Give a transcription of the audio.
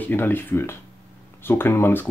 Innerlich fühlt. So könnte man es